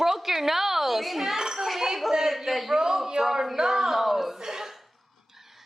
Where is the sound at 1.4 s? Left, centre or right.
Right.